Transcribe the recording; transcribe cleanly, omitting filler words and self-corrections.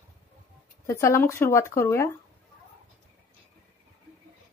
तर चला मग सुरुवात करूया.